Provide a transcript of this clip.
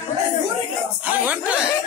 ಅಲ್ಲಿ ಹೊಂಟ್ರೆ.